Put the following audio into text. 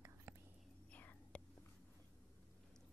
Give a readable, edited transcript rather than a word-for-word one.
Of me and.